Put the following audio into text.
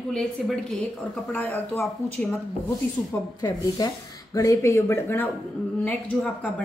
बिल्कुल एक से बढ़ के एक। और कपड़ा तो आप पूछिए मत, बहुत ही सुपर फैब्रिक है। गले पे ये घना नेक जो आपका।